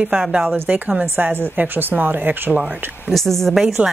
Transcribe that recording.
$5. They come in sizes extra small to extra large. This is a baseline.